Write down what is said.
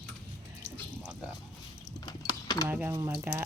Maga. Magang maga.